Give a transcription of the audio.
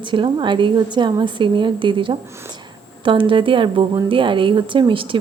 ছিলাম। আর এই হচ্ছে আমার সিনিয়র দিদিরা, তন্দ্রাদি আর বুবুনদি। আর এই হচ্ছে মিষ্টি।